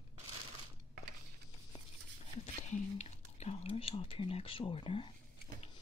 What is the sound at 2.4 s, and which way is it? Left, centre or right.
Whispering, left.